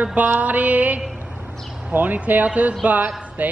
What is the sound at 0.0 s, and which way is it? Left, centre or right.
Music, right.